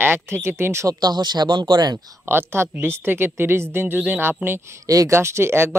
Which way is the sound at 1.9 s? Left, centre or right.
Right.